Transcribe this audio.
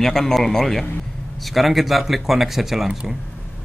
kan 00 ya. Sekarang kita klik connect saja langsung.